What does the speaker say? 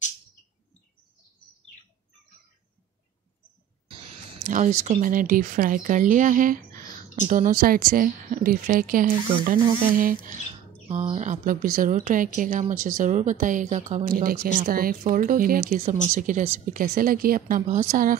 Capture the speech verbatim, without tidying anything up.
और इसको मैंने डीप फ्राई कर लिया है, दोनों साइड से डीप फ्राई किया है, गोल्डन हो गए हैं। और आप लोग भी ज़रूर ट्राई किएगा, मुझे ज़रूर बताइएगा कमेंट बॉक्स में इस तरह ही फोल्ड हो गया। की समोसे की रेसिपी कैसे लगी। अपना बहुत सारा।